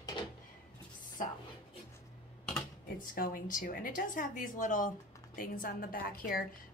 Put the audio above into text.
So it's going to, and it does have these little things on the back here.